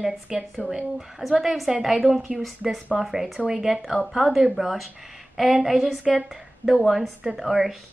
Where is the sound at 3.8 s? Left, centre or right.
Centre.